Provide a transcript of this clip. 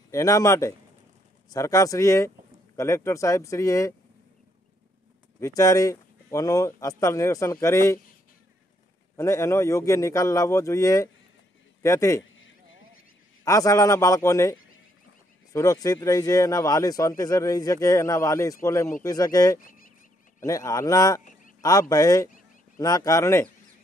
એના માટે સરકારશ્રીએ, કલેક્ટર સાહેબશ્રીએ વિચારી એનું સ્થળ નિરીક્ષણ કરી અને એનો યોગ્ય નિકાલ લાવવો જોઈએ. તેથી આ શાળાના બાળકોને સુરક્ષિત રહી છે, એના વાલી શાંતિસર રહી શકે, એના વાલી સ્કૂલે મૂકી શકે અને હાલના આ ભયના કારણે.